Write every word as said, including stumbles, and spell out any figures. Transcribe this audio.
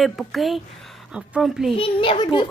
Okay? I'm from play. He never do.